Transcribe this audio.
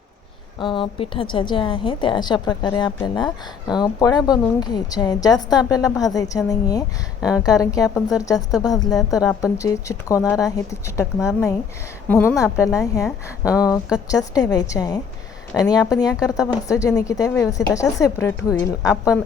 पिठाच्या ज्या आहे त्या अशा प्रकारे आपल्याला पोळ्या बनवून घ्यायच्या आहे. जास्त आपल्याला भाजायच्या नाही आहे, कारण की आपण जर जास्त भाजल्या तर आपण जे चिटकवणार आहे ते चिटकणार नाही, म्हणून आपल्याला ह्या कच्च्याच ठेवायच्या आहे. आणि आपण याकरता भाजतो जेणे की त्या व्यवस्थित अशा सेपरेट होईल. आपण.